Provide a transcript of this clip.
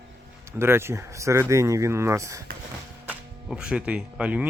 До речі, всередині він у нас обшитий алюмінієм.